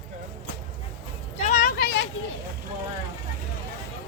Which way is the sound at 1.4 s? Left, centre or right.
Left.